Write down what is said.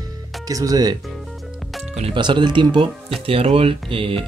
¿Qué sucede? Con el pasar del tiempo, este árbol